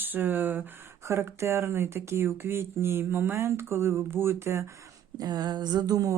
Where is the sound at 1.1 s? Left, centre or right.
Right.